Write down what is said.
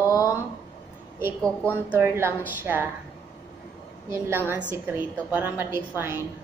I-contour lang siya. Yun lang ang sekreto para ma-define.